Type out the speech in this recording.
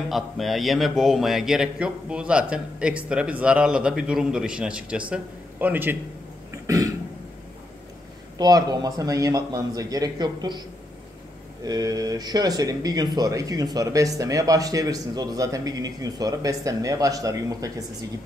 Atmaya, yeme boğmaya gerek yok. Bu zaten ekstra bir zararlı da bir durumdur işin açıkçası. Onun için doğar doğmaz hemen yem atmanıza gerek yoktur. Şöyle söyleyeyim, bir gün sonra, iki gün sonra beslemeye başlayabilirsiniz. O da zaten bir gün iki gün sonra beslenmeye başlar yumurta kesesi.